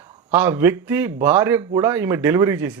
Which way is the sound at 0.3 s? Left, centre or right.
Centre.